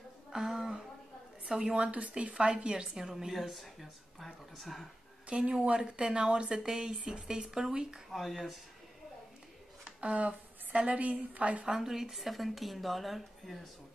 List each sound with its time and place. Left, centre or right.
0.3 s a sound: centre
1.4 s speech: right
3.0 s speech: centre
3.3 s speech: centre
5.3 s speech: right
8.1 s speech: centre
9.8 s a sound: right
10.9 s a woman's voice: right
11.6 s speech: centre